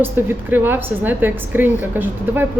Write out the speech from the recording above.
Просто відкривався, знаєте, як скринька. Кажу, то давай.